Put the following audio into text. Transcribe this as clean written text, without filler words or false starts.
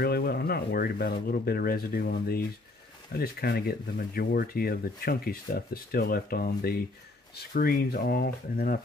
Really well. I'm not worried about a little bit of residue on these. I just kind of get the majority of the chunky stuff that's still left on the screens off, and then I